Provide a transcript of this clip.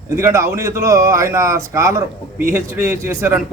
ఎందుకంటే అవినీతిలో ఆయన స్కాలర్ PhD చేశారనుకో.